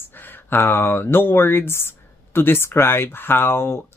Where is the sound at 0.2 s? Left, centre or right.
Left.